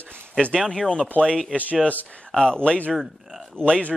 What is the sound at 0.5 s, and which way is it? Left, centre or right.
Speech, centre.